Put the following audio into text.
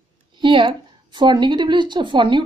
Here for